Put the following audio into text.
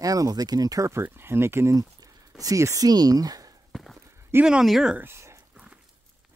Animals, they can interpret and they can see a scene, even on the earth.